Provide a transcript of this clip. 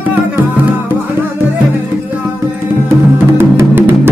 (no speech)